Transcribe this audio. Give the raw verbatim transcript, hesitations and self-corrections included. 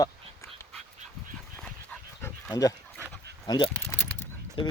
앉아, 앉아.